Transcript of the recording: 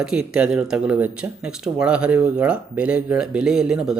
ಇತ್ಯಾದಿಗಳ ತಗುಲು ವೆಚ್ಚ. ನೆಕ್ಸ್ಟ್ ಒಳಹರಿವುಗಳ ಬೆಲೆಯಲ್ಲಿನ ಬದಲಾವಣೆ.